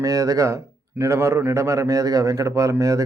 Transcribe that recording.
మీదుగా నిడమర్రు, నిడమర్రు మీదుగా వెంకటపాలెం మీదుగా.